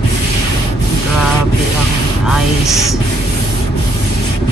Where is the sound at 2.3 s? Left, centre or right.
Centre.